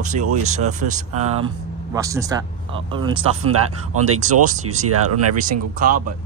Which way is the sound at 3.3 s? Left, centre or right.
Right.